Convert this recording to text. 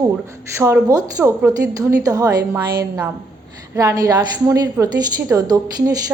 সর্বত্র প্রতিধ্বনিত হয় মায়ের নাম। রানী রাসমণির প্রতিষ্ঠিত দক্ষিণেশ্বর।